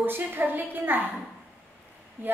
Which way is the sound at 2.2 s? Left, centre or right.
Right.